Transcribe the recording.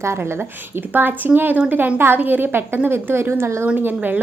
റുള്ളത്. ഇതിപ്പോൾ അച്ചിങ്ങ ആയതുകൊണ്ട് രണ്ടാവി കയറിയ പെട്ടെന്ന് വെന്ത് വരും എന്നുള്ളതുകൊണ്ട് ഞാൻ വെള്ളം